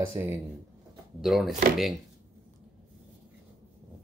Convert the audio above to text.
Hacen drones también.